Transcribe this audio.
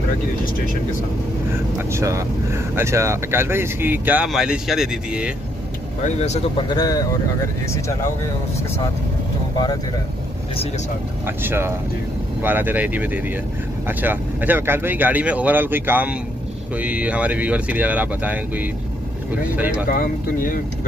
की रजिस्ट्रेशन के साथ। अच्छा, आकाश भाई, इसकी क्या माइलेज क्या देती थी ये? भाई वैसे तो 15 है और अगर एसी चलाओगे और उसके साथ तो 12-13 है एसी के साथ। अच्छा जी, 12-13 एसी में दे दी है। अच्छा आकाश भाई, गाड़ी में ओवरऑल कोई काम, कोई हमारे व्यूअर्स के लिए अगर आप बताएं कोई कुछ सही बात। काम तो नहीं है।